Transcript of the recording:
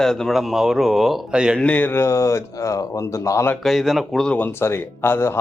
Madam, ಅವರು ಎಳ್ನೀರು ಒಂದು 4-5 ದಿನ ಕುಡಿದ್ರು ಒಂದ್ಸರಿ. ಅದು.